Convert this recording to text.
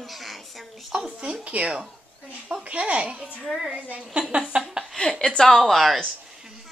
Have some. Oh, thank you. Okay. It's hers anyways. It's all ours.